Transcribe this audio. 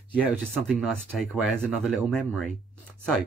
Yeah, it was just something nice to take away as another little memory. So.